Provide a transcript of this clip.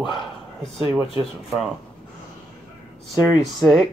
Let's see what's this one from. Series 6.